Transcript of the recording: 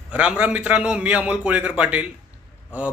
राम राम मित्रांनो, मी अमोल कोळेकर पाटील.